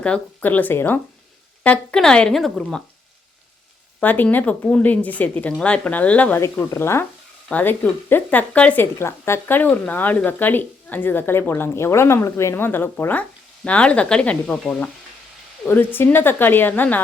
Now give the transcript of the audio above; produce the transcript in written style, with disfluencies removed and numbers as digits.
குக்கரில் செய்கிறோம். டக்குன்னு ஆயிருங்க இந்த குருமா. பார்த்திங்கன்னா இப்போ பூண்டு இஞ்சி சேர்த்திட்டோங்களா. இப்போ நல்லா வதக்கி விட்டுறலாம். வதக்கி விட்டு தக்காளி சேர்த்திக்கலாம். தக்காளி ஒரு 4 தக்காளி 5 தக்காளி போடலாங்க. எவ்வளோ நம்மளுக்கு வேணுமோ அந்த அளவுக்கு போடலாம். 4 தக்காளி கண்டிப்பாக போடலாம். ஒரு சின்ன தக்காளியாக இருந்தால்.